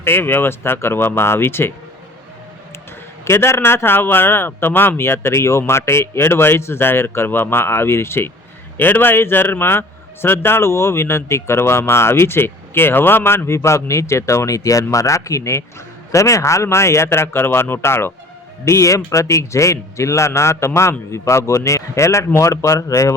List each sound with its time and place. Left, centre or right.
0.0 s speech: left
3.2 s a man's voice: left